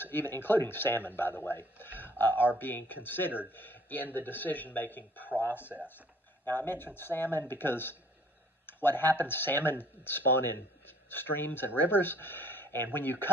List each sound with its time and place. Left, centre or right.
0.0 s a man's voice: left